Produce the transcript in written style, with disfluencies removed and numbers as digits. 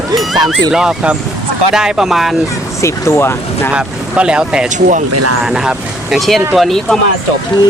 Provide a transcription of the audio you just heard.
3-4 รอบครับ ก็ได้ประมาณ 10 ตัวนะครับ ก็แล้วแต่ช่วงเวลานะครับ อย่างเช่นตัวนี้ก็มาจบที่